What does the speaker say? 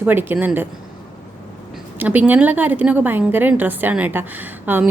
പഠിക്കുന്നുണ്ട്. അപ്പോൾ ഇങ്ങനെയുള്ള കാര്യത്തിനൊക്കെ ഭയങ്കര ഇൻട്രസ്റ്റാണ് കേട്ടോ.